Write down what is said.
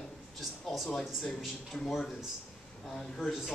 Just also like to say we should do more of this. Encourage us